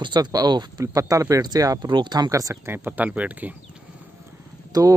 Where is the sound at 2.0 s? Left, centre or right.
Right.